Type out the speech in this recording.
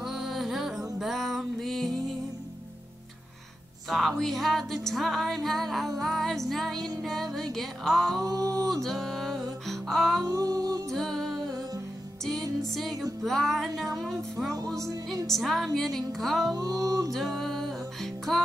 What about me? Thought we had the time, had our lives, now you never get older, older. Didn't say goodbye, now I'm frozen in time, getting colder, colder.